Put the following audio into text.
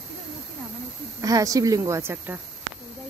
হ্যাঁ, শিবলিঙ্গ আছে একটা।